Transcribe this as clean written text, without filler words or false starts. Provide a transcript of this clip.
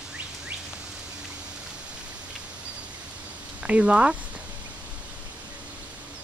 Are you lost?